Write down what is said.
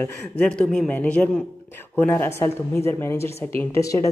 जर तुम्ही मॅनेजर होणार असाल, तुम्ही जर मॅनेजरसाठी इंटरेस्टेड.